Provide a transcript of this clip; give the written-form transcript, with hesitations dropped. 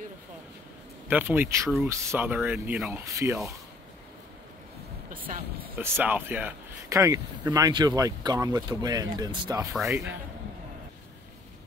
Beautiful. Definitely true Southern, you know, feel. The South. The South, yeah. Kind of reminds you of like Gone with the Wind and stuff, right? Yeah.